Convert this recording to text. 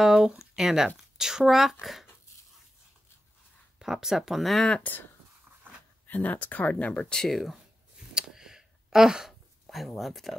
And a truck pops up on that. And that's card number 2. Oh, I love those.